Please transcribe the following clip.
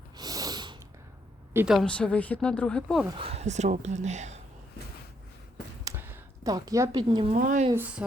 І там ще вихід на другий поверх зроблений. Так, я піднімаюся.